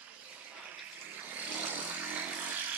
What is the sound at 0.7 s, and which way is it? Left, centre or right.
Vehicle, right.